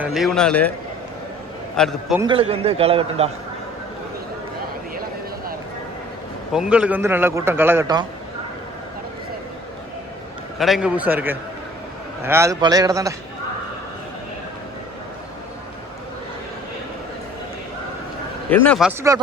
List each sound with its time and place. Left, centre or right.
0.0 s a man's voice: centre
1.7 s a man's voice: centre
2.2 s a man's voice: centre
6.5 s a man's voice: centre
10.6 s a man's voice: centre
18.5 s a man's voice: centre
18.9 s a man's voice: centre